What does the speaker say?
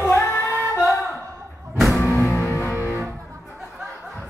Weather.